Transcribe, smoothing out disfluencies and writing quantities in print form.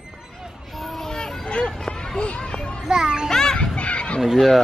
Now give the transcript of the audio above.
Bye. Yeah.